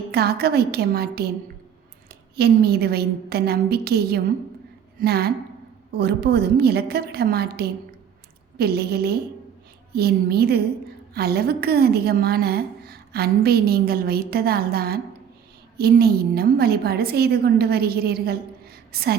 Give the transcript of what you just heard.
காக்க வைக்க மாட்டேன். என் மீது வைத்த நம்பிக்கையும் நான் ஒருபோதும் இழக்க விட மாட்டேன். பிள்ளைகளே, என் மீது அளவுக்கு அதிகமான அன்பை நீங்கள் வைத்ததால் தான் என்னை இன்னும் வழிபாடு செய்து கொண்டு வருகிறீர்கள். சரி.